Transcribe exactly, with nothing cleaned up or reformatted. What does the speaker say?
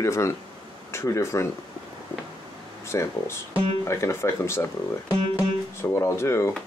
Different, two different samples. I can affect them separately. So what I'll do